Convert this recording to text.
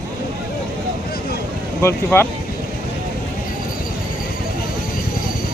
Goalkeeper.